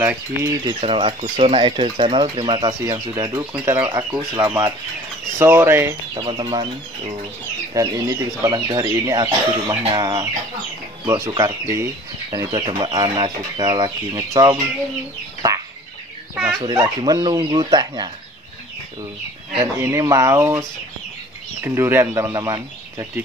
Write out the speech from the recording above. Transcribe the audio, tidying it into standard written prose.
Lagi di channel aku, Sona Edo Channel. Terima kasih yang sudah dukung channel aku. Selamat sore teman-teman. Tuh. Dan ini di kesempatan hari ini aku di rumahnya Mbok Sukarti. Dan itu ada Mbak Ana juga lagi ngecom teh. Mas Suri lagi menunggu tehnya. Tuh. Dan ini mau genduren teman-teman. Jadi